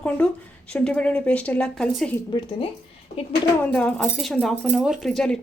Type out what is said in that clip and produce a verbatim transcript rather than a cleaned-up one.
ಹಾಕ್ಕೊಂಡು ಶುಂಠಿ ಬೆಳ್ಳುಳ್ಳಿ ಪೇಸ್ಟೆಲ್ಲ ಕಲಸಿ ಇಟ್ಬಿಡ್ತೀನಿ. ಇಟ್ಬಿಟ್ರೆ ಒಂದು ಅಟ್ಲೀಸ್ಟ್ ಒಂದು half an hour ಫ್ರಿಜ್ಜಲ್ಲಿ.